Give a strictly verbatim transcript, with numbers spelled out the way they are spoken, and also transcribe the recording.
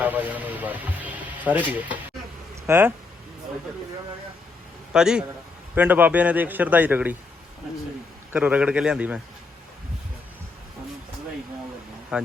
ਸਾਰੇ ਪੀਓ। ਹੈ ਭਾਜੀ, ਪਿੰਡ ਬਾਬਿਆਂ ਨੇ ਤੇ ਇੱਕ ਸ਼ਰਧਾਈ ਰਗੜੀ ਘਰੋਂ ਰਗੜ ਕੇ ਲਿਆਂਦੀ ਮੈਂ।